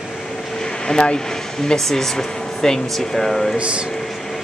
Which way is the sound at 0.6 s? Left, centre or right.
Centre.